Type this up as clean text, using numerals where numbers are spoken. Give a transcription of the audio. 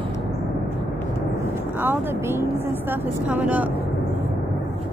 All the beans and stuff is coming up.